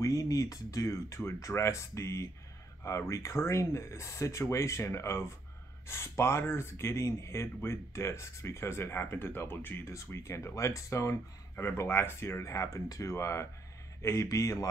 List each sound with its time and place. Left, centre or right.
0.0 s speech: left